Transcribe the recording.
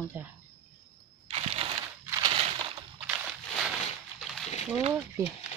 จ้ะ โอ้ย พี่